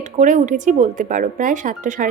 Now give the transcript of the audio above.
করে উঠেছি বলতে পারো, প্রায় 7টা সাড়ে।